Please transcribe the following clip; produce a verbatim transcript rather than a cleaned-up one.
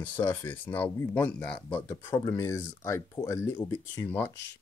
Surface. Now we want that, but the problem is I put a little bit too much.